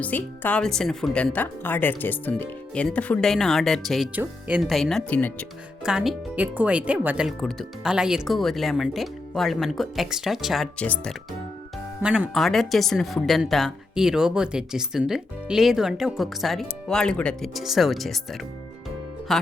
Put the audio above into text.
చూసి కావలసిన ఫుడ్ అంతా ఆర్డర్ చేస్తుంది. ఎంత ఫుడ్ అయినా ఆర్డర్ చేయొచ్చు, ఎంతైనా తినొచ్చు. కానీ ఎక్కువ అయితే వదలకూడదు. అలా ఎక్కువ వదిలామంటే వాళ్ళు మనకు ఎక్స్ట్రా ఛార్జ్ చేస్తారు. మనం ఆర్డర్ చేసిన ఫుడ్ అంతా ఈ రోబో తెచ్చిస్తుంది. లేదు అంటే ఒక్కొక్కసారి వాళ్ళు కూడా తెచ్చి సర్వ్ చేస్తారు.